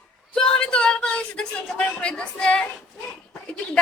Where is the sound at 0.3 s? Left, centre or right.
Centre.